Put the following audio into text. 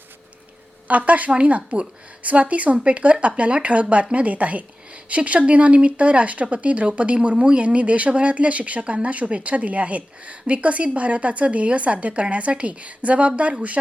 आकाशवाणी नागपूर. स्वाती सोनपेठकर आपल्याला ठळक बातम्या देत आहे. शिक्षक दिनानिमित्त राष्ट्रपती द्रौपदी मुर्मू यांनी देशभरातल्या शिक्षकांना शुभेच्छा दिल्या आहेत. विकसित भारताचं ध्येय साध्य करण्यासाठी जबाबदार, हुशार.